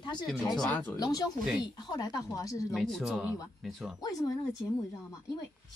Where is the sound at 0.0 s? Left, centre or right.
Left.